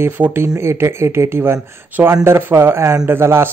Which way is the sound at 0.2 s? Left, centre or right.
Right.